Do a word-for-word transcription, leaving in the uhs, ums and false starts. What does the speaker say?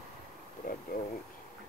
But I don't.